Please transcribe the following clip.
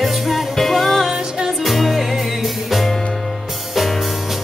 Trying to wash us away.